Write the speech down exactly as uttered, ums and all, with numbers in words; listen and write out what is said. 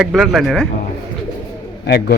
এক ব্লাড লাইনের, হ্যাঁ? এক।